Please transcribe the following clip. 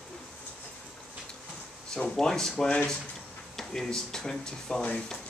So y squared is 25.